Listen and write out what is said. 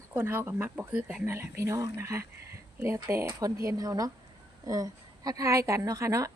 คนเฮาก็มักบ่คือกันนั่นแหละพี่น้องนะคะ แล้วแต่คอนเทนต์เฮาเนาะ เออทักทายกันเนาะค่ะเนาะ